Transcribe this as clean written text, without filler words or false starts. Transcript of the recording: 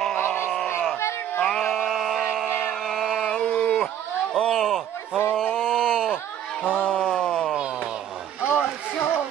Oh, oh, oh, oh. Oh, it's so.